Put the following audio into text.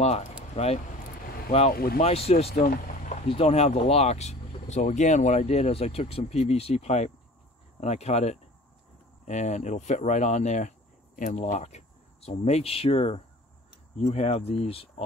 Lock, right? Well, with my system, these don't have the locks. So again, what I did is I took some PVC pipe and I cut it, and it'll fit right on there and lock. So make sure you have these.